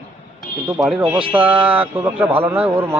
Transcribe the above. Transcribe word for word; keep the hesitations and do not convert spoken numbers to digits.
কিন্তু বাড়ির অবস্থা খুব একটা ভালো নয়। ওর মা।